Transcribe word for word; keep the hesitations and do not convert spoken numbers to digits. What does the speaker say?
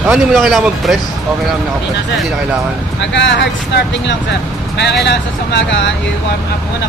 Ah, hindi mo na kailangan mag-press? Okay lang naka-press. Hindi na, sir. Hindi na kailangan. Aga hard starting lang, sir. Kaya kailangan sa umaga, i-warm up muna.